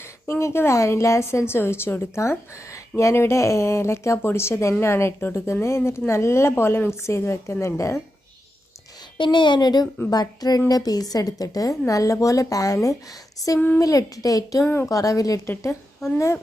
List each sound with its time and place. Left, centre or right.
0.0 s a woman's voice: left
9.1 s a woman's voice: left
16.1 s a woman's voice: left